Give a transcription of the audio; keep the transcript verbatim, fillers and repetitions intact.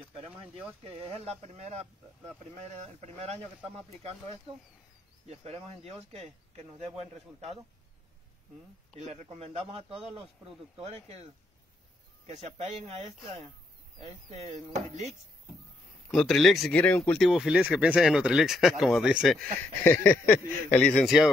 Esperemos en Dios que es la primera, la primera, el primer año que estamos aplicando esto y esperemos en Dios que, que nos dé buen resultado. ¿Mm? Y le recomendamos a todos los productores que, que se apeguen a este, a este Nutrilix. Nutrilix, si quieren un cultivo feliz, que piensen en Nutrilix, como dice el licenciado.